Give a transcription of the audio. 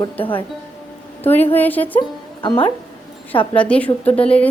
করতে হয়। তৈরি হয়ে এসেছে আমার শাপলা দিয়ে শুক্তো ডালের।